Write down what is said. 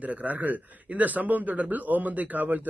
இருக்கிறார்கள். இந்த சம்பவம் தொடர்பில் ஓமந்தை காவல்துறை.